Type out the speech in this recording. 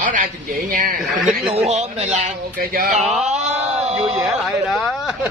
Ra trình diện nha. Những nụ hôn này là ok chưa? Đó, vui vẻ lại rồi đó.